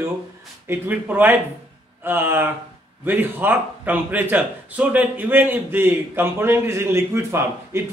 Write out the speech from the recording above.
It will provide very hot temperature, so that even if the component is in liquid form, it